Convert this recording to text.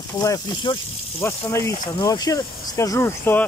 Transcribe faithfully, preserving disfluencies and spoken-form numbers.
Life Research восстановиться. Но вообще скажу, что